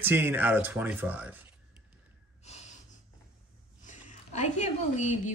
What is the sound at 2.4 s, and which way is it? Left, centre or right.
Snort, left.